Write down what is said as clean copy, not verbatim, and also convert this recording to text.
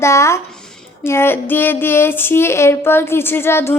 আদা দিয়ে দিয়েছি। এরপর কিছুটা।